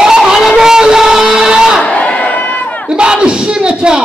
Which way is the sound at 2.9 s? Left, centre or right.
Centre.